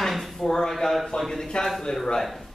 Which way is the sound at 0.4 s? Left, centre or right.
Centre.